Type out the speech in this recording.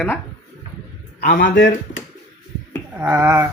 না। আমাদের।